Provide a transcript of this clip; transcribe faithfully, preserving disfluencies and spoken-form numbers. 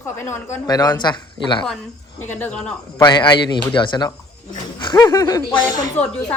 ขอไปนอนก่อน ไปนอนซะอีหล่ะ พักผ่อน นี่กันเดึกแล้วเนาะ ปล่อยให้อายอยู่นี่ผู้เดียวซะเนาะ ปล่อยให้คนโสดอยู่ซะ.